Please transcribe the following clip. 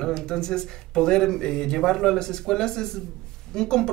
Entonces, poder llevarlo a las escuelas es un compromiso.